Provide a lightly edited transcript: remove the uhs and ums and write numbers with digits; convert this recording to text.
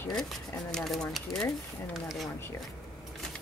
Here, and another one here, and another one here.